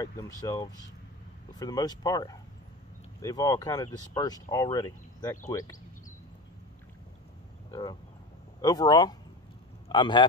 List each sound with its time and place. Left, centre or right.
0.0 s speech: centre
7.7 s a man's voice: centre